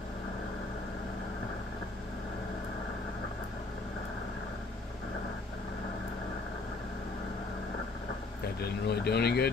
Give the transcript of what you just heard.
That didn't really do any good,